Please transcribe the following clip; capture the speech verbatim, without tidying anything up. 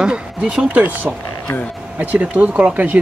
Deixa um terço só. É. Aí tira tudo, coloca.